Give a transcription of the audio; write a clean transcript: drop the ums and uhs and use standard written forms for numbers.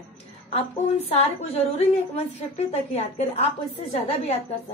आपको उन सारे को जरूरी नहीं 150 तक याद करें, आप उससे ज्यादा भी याद कर सकते।